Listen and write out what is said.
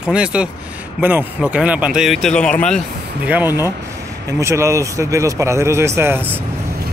Con esto, bueno, lo que ven en la pantalla ahorita es lo normal, digamos, ¿no? En muchos lados usted ve los paraderos de estas.